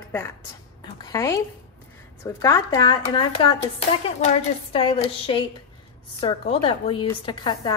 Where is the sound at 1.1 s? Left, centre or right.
Centre.